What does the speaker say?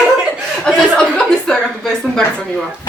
A to jest ogromny stereotyp, bo jestem bardzo miła.